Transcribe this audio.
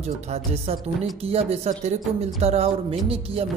जो था, जैसा तूने किया वैसा तेरे को मिलता रहा और मैंने किया।